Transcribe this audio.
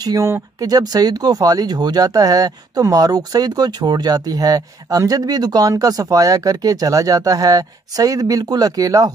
यूं कि जब सईद को फालिज हो जाता है तो मारूख सईद को छोड़ जाती है। अमजद भी दुकान का सफाया करके चला जाता है। सईद बिल्कुल अकेला।